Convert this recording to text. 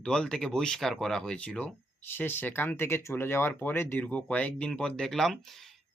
দল থেকে বহিষ্কার করা হয়েছিল। সে সেখান থেকে চলে যাওয়ার পরে দীর্ঘ কয়েকদিন পর দেখলাম।